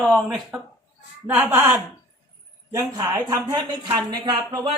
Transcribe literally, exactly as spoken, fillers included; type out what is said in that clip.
องนะครับ หน้าบ้าน ยังขายทำแทบไม่ทันนะครับ เพราะว่า